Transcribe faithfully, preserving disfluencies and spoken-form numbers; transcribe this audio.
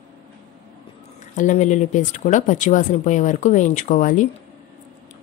అల్లం వెల్లుల్లి పేస్ట్ కూడా పచ్చివాసన పోయే వరకు వేయించుకోవాలి.